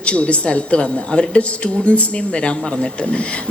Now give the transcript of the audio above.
ഒരു സ്ഥലത്ത് വന്ന് അവരുടെ സ്റ്റുഡൻസിനെയും വരാൻ പറഞ്ഞിട്ട്.